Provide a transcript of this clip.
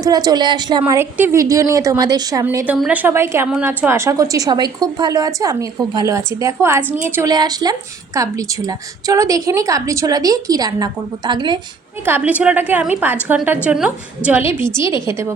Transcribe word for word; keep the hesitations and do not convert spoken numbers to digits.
বন্ধুরা, চলে আসলাম আরেকটি ভিডিও নিয়ে তোমাদের সামনে। তোমরা সবাই কেমন আছো? আশা করছি সবাই খুব ভালো আছো, আমিও খুব ভালো আছি। দেখো, আজ নিয়ে চলে আসলাম কাবলি ছোলা। চলো দেখে নিই কাবলি ছোলা দিয়ে কী রান্না করব। তাহলে এই কাবলি ছোলাটাকে আমি পাঁচ ঘন্টার জন্য জলে ভিজিয়ে রেখে দেবো।